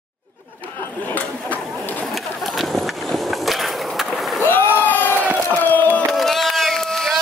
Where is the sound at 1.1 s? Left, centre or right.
Left.